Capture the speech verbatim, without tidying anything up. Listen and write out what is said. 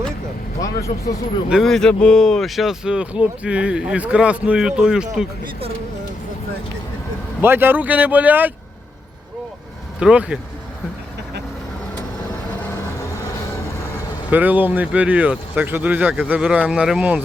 Головне, щоб сосулю. Дивіться, бо зараз хлопці із красною тою штукою. Вітер за це. Батя, руки не болять? Трохи. Переломний період. Так що, друзяки, забираємо на ремонт.